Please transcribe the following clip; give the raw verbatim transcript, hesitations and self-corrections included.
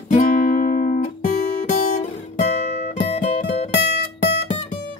(no speech)